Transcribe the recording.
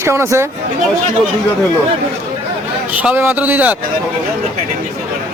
কেমন আছে? সবে মাত্র দুই দাঁত।